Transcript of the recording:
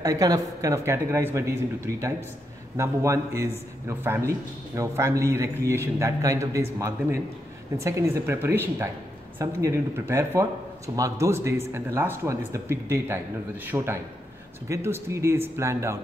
I kind of categorize my days into three types. Number one is, family, family, recreation, that kind of days, mark them in. Then second is the preparation time, something you're going to prepare for. So mark those days. And the last one is the big day time, the show time. So get those 3 days planned out.